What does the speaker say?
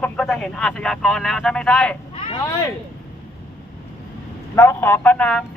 คุณก็จะเห็นอาชญากรแล้วใช่ไม่ใช่ ใช่ เราขอประนาม